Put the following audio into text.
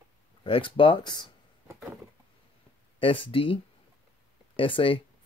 Xbox SD SA.